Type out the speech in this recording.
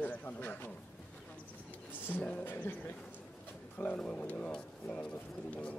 后来那个我赢了，后来那个赢了。